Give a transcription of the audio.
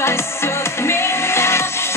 Спасет меня.